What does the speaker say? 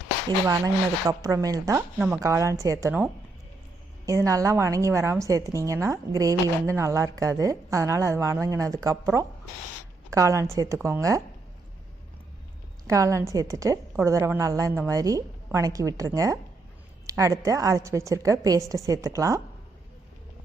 இது வணங்கினதுக்கு அப்புறமேல் தான் நம்ம காளான் சேர்த்தணும். இது நல்லா வணங்கி வராமல் சேர்த்துனிங்கன்னா கிரேவி வந்து நல்லா இருக்காது. அதனால் அது வணங்கினதுக்கப்புறம் காளான் சேர்த்துக்கோங்க. காளான் சேர்த்துட்டு ஒரு தடவை நல்லா இந்த மாதிரி வணக்கி விட்டுருங்க. அடுத்து அரைச்சி வச்சுருக்க பேஸ்ட்டை சேர்த்துக்கலாம்.